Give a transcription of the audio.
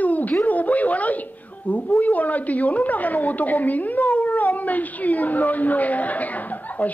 受ける覚えはない。覚えはないって世の中の男みんな恨めしいのよ。